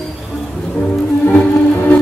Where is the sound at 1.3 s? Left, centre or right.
Left.